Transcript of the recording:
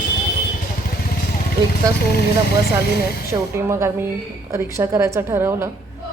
एक तास होऊन गेला, बस आली नाही. शेवटी मग आम्ही रिक्षा करायचं ठरवलं.